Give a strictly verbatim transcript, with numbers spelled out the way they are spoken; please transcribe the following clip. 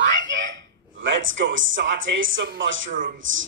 Let's go saute some mushrooms.